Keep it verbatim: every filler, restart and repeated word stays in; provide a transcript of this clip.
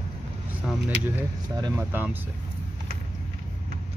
सामने जो है सारे मताम से।